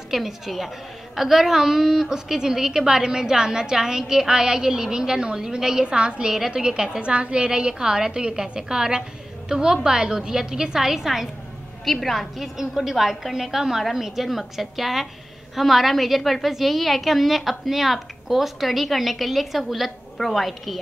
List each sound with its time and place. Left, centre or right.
0.1 s a woman's voice: centre
11.8 s a woman's voice: centre